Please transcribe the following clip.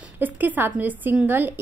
इसके साथ मुझे सिंगल।